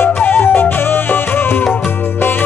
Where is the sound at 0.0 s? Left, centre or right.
Left.